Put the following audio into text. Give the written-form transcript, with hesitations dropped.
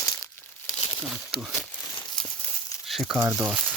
Так то шикардос.